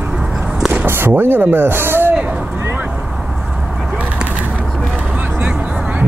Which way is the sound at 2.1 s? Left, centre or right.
Centre.